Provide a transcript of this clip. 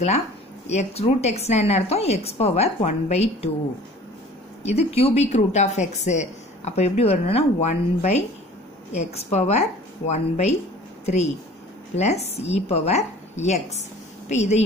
X root எக்ஸ்னா என்ன அர்த்தம்? X power 1 by 2. இது cubic root of x. அப்போ எப்படி வரணும்னா 1 by x power 1 by 3 plus e power x. இப்போ இதை.